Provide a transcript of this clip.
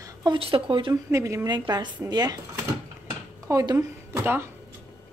Havuç da koydum. Ne bileyim renk versin diye. Koydum. Bu da.